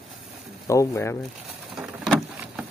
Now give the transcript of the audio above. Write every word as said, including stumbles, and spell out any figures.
Tôm của em ấy.